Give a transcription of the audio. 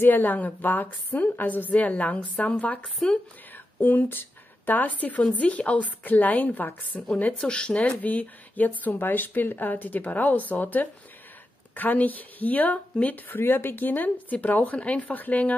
Sehr lange wachsen, also sehr langsam wachsen und da sie von sich aus klein wachsen und nicht so schnell wie jetzt zum Beispiel die De Barao-Sorte, kann ich hier mit früher beginnen. Sie brauchen einfach länger.